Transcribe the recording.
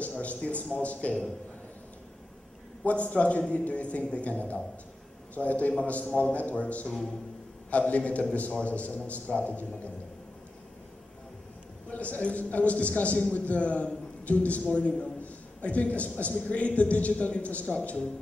Are still small scale. What strategy do you think they can adopt? So ito yung mga small networks who have limited resources. Anong strategy maganda? Well, as I was discussing with Jude this morning, no, I think as we create the digital infrastructure,